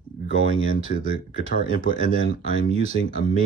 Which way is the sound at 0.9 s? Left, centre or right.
Left.